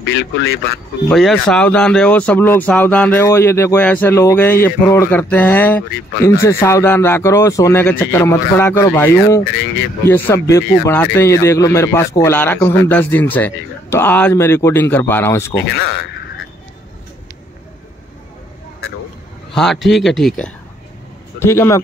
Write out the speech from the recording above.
बिल्कुल ये बात को भैया सावधान रहो, सब लोग सावधान रहो। ये देखो ऐसे लोग हैं, ये फ्रॉड करते हैं, इनसे सावधान रहा करो, सोने के चक्कर मत पड़ा करो भाइयों। ये सब बेवकूफ बनाते हैं। ये देख लो, मेरे पास कॉल आ रहा कम से कम 10 दिन से, तो आज मैं रिकॉर्डिंग कर पा रहा हूँ इसको। ठीक है ना? हेलो। हाँ ठीक है, ठीक है, ठीक है, मैं।